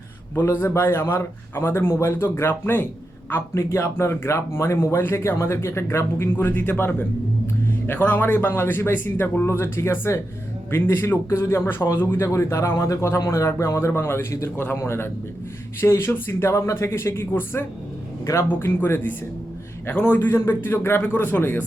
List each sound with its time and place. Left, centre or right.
0.3 s speech: left